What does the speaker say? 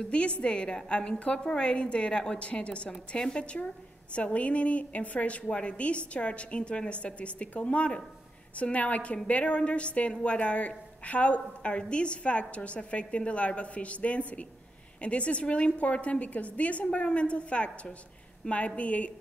This data, I'm incorporating data on changes on temperature, salinity, and freshwater discharge into a statistical model. So now I can better understand how are these factors affecting the larval fish density. And this is really important because these environmental factors might be